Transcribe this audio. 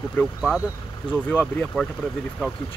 Ficou preocupada, resolveu abrir a porta para verificar o que tinha.